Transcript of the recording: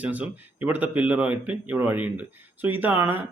ഡിസ്റ്റൻസും ഇവിടുത്തെ പില്ലറുമായിട്ട് ഇവിടെ വഴിയുണ്ട്. സോ ഇതാണ്.